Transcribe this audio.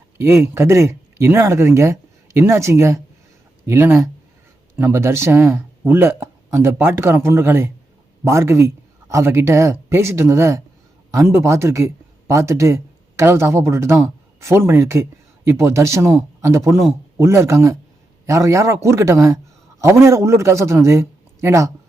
ஏய் கதிரு, என்ன நடக்குதுங்க? என்னாச்சுங்க? இல்லைண்ணே, நம்ம தர்ஷன் உள்ள அந்த பாட்டுக்காரன் பொண்ணு இருக்காளே பார்கவி, அவகிட்ட பேசிகிட்டு இருந்ததை அன்பு பார்த்துருக்கு. பார்த்துட்டு கதவை தாப்பா போட்டுட்டு தான் ஃபோன் பண்ணியிருக்கு. இப்போது தர்ஷனும் அந்த பொண்ணும் உள்ளே இருக்காங்க. யாரா கூறுக்கிட்டவன் அவன் யாரா உள்ள ஒரு கதை சத்துனது? ஏண்டா?